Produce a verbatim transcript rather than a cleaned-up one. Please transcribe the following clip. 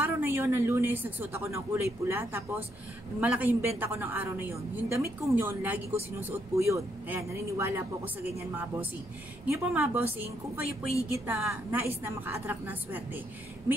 Araw na yon ng Lunes, nagsuot ako ng kulay pula, tapos malaki yung benta ko ng araw na yon. Yung damit kong yon, lagi ko sinusuot po yon. Kaya naniniwala po ako sa ganyan, mga bossing. Ngayon po, mga bossing, kung kayo po higit na nais na maka-attract ng swerte, may